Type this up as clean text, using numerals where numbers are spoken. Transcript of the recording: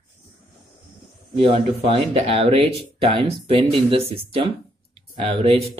We want to find the average time spent in the system, average